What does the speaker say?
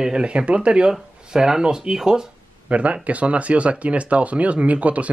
El ejemplo anterior serán los hijos, ¿verdad? Que son nacidos aquí en Estados Unidos, 1400.